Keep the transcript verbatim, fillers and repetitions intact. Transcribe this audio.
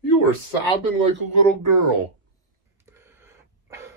You were sobbing like a little girl.